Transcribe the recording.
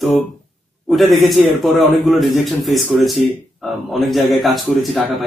তো ওটা দেখেছি। এরপরে অনেকগুলো রিজেকশন ফেস করেছি, অনেক জায়গায় কাজ করেছি, টাকা পাই।